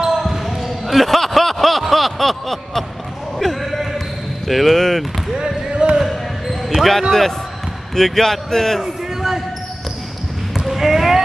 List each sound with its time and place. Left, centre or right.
0.2 s basketball bounce: centre
3.3 s a sound: centre
4.5 s speech: centre
5.7 s basketball bounce: right
5.9 s basketball bounce: centre
6.8 s a man's voice: centre
8.8 s a sound: centre
10.7 s basketball bounce: centre